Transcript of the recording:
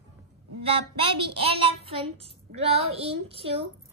The baby elephant grow into